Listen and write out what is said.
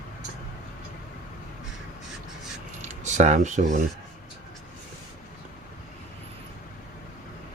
30